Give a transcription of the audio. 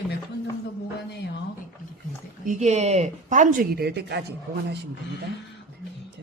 몇 분 정도 보관해요? 이게 될 때까지. 이게 반죽이 될 때까지 보관하시면 됩니다.